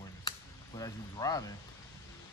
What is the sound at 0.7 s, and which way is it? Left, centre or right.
Speech, centre.